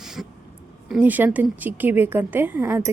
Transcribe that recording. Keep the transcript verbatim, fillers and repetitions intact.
ನಿಶಾಂತನ ಚಿಕ್ಕಿ ಬೇಕಂತೆ. ಅದಕ್ಕೆ.